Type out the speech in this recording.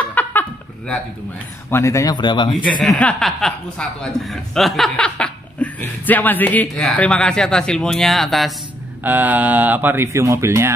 Berat itu, Mas. Wanitanya berapa, Mas? Iya. Aku satu aja, Mas. Siap, Mas Diki. Ya. Terima kasih atas ilmunya, atas review mobilnya.